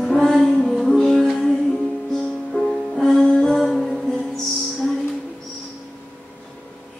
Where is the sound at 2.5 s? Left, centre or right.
Centre.